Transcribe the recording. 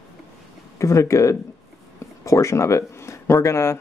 Give it a good portion of it. We're gonna